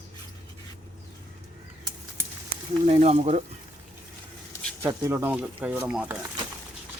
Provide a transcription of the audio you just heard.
പിന്നെ ഇനി നമുക്കൊരു ചട്ടിയിലോട്ട് നമുക്ക് കൈയോടെ മാറ്റാം.